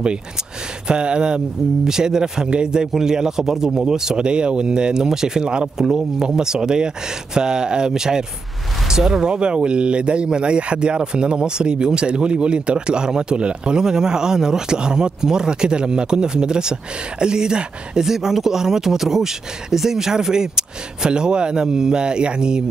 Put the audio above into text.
فأنا مش قادر افهم جايز ده يكون ليه علاقة برضو بموضوع السعودية وان هم شايفين العرب كلهم هم السعودية، فمش عارف. السؤال الرابع واللي دايما اي حد يعرف ان أنا مصري بيقوم سأله لي، بيقول لي انت رحت الاهرامات ولا لا؟ بقول لهم يا جماعة أنا رحت الاهرامات مرة كده لما كنا في المدرسة. قال لي إيه ده؟ إزاي يبقى عندكم الاهرامات وما تروحوش؟ إزاي مش عارف إيه؟ فاللي هو أنا ما يعني.